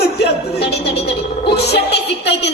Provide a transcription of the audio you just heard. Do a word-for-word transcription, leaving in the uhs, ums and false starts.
ಗಟ್ಟಿ ಆಗ್ತದೆ. ತಡಿ ತಡಿ ತಡಿ, ಪುಕ್ಷಟ್ಟೆ ಸಿಕ್ಕೈತಿ.